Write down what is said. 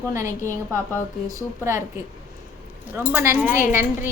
நினைக்கிறேன். எங்கள் பாப்பாவுக்கு சூப்பராக இருக்குது. ரொம்ப நன்றி நன்றி.